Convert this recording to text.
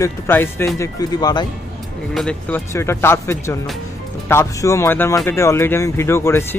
একটু price range একটু যদি বাড়াই, এগুলো দেখতে পাচ্ছ, এটা টার্ফের জন্য। তো টার্ফ শুও ময়দান মার্কেটে অলরেডি আমি ভিডিও করেছি।